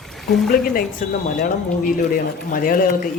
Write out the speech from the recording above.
Kumbalangi nights എന്ന മലയാളം മൂവിയിലൂടെയാണ് മലയാളികൾക്ക്.